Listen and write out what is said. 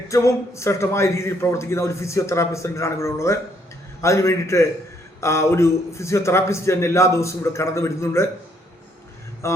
ഏറ്റവും ശ്രേഷ്ഠമായ രീതിയിൽ പ്രവർത്തിക്കുന്ന ഒരു ഫിസിയോതെറാപ്പി സെൻ്ററാണ് ഇവിടെ ഉള്ളത്. അതിന് വേണ്ടിയിട്ട് ഒരു ഫിസിയോതെറാപ്പിസ്റ്റ് തന്നെ എല്ലാ ദിവസവും ഇവിടെ കടന്നു വരുന്നുണ്ട്.